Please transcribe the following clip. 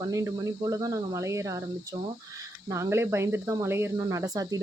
12 மணி போல் தான் நாங்கள் மலை ஏற ஆரம்பித்தோம். நாங்களே பயந்துட்டு தான் மலை ஏறணும், நட சாத்திடுவாங்க.